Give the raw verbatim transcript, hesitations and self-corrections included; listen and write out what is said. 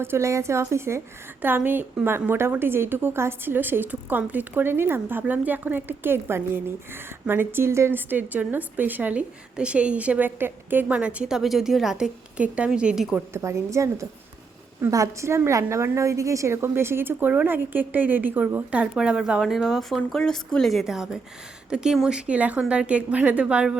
চলে গেছে অফিসে। তো আমি মোটামুটি যেইটুকু কাজ ছিল সেইটুকু কমপ্লিট করে নিলাম। ভাবলাম যে এখন একটা কেক বানিয়ে নিই, মানে চিলড্রেন্স ডের জন্য স্পেশালি। তো সেই হিসেবে একটা কেক বানাচ্ছি। তবে যদিও রাতে কেকটা আমি রেডি করতে পারিনি, জানো তো। ভাবছিলাম রান্নাবান্না ওইদিকে সেরকম বেশি কিছু করবো না, আগে কেকটাই রেডি করবো। তারপর আবার বাবানের বাবা ফোন করলো স্কুলে যেতে হবে। তো কী মুশকিল, এখন তো আর কেক বানাতে পারবো।